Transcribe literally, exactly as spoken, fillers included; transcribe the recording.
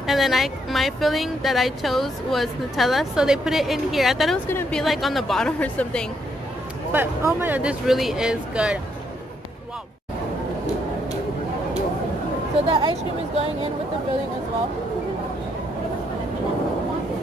And then I, my filling that I chose was Nutella, so they put it in here. I thought it was gonna be like on the bottom or something, but oh my god, this really is good. Wow. So that ice cream is going in with the filling as well.